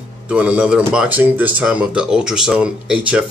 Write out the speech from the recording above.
Doing another unboxing, this time of the Ultrasone HF